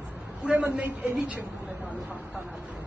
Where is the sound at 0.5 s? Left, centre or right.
Right.